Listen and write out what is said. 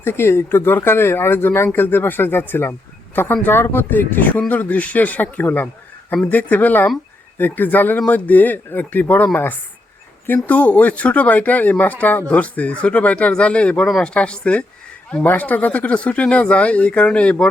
থেকে একটু দরকারে আরেকজন আঙ্কেলদের বাসায় যাচ্ছিলাম। তখন যাওয়ার পথে একটি সুন্দর দৃশ্যের সাক্ষী হলাম। আমি দেখতে পেলাম একটি জালের মধ্যে একটি বড় মাছ, কিন্তু ওই ছোট ভাইটা এই মাছটা ধরছে। ছোট ভাইটার জালে এই বড় মাছটা আসছে। মাছটা যাতে করে ছুটে না যায় এই কারণে এই বড়।